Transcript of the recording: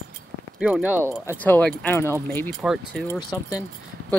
We don't know until, like, I don't know, maybe part 2 or something. But